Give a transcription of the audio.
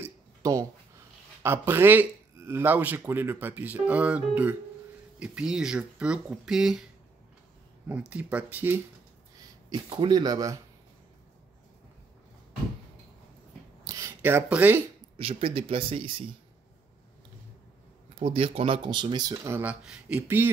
Temps. Après, là où j'ai collé le papier, j'ai 1, 2. Et puis, je peux couper mon petit papier et coller là-bas. Et après, je peux déplacer ici pour dire qu'on a consommé ce 1 là. Et puis,